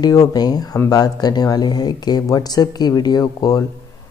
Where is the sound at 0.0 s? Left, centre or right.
Left.